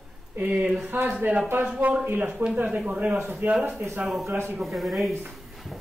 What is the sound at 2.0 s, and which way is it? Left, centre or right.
Speech, right.